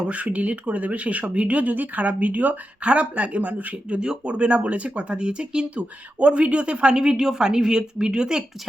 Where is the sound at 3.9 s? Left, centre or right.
Right.